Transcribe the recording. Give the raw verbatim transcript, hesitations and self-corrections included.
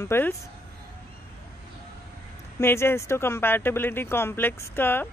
Major histocompatibility complex का।